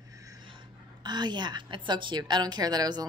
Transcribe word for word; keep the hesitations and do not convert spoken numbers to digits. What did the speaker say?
Oh yeah, it's so cute. I don't care that it was only